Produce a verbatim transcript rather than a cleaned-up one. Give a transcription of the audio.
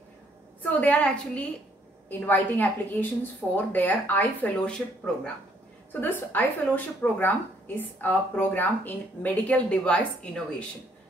So they are actually inviting applications for their iFellowship program. So this iFellowship program is a program in medical device innovation.